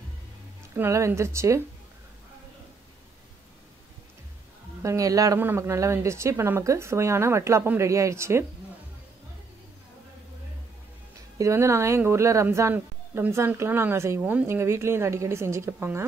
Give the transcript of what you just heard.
நல்லா வெந்துருச்சு பாருங்க, எல்லா இடமும் நமக்கு நல்லா வெந்துருச்சு. இப்போ நமக்கு சுவையான வட்டலாப்பம் ரெடி ஆயிடுச்சு. இது வந்து நாங்கள் எங்கள் ஊரில் ரம்ஜானுக்கெலாம் நாங்கள் செய்வோம். எங்கள் வீட்லேயும் இதை அடிக்கடி செஞ்சு கேட்பாங்க.